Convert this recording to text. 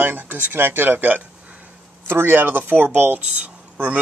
Disconnected. I've got 3 out of the 4 bolts removed.